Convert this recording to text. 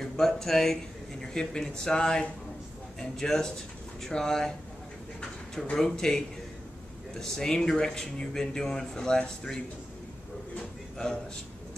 Your butt tight and your hip in its side, and just try to rotate the same direction you've been doing for the last three.